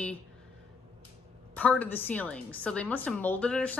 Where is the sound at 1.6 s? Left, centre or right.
Centre.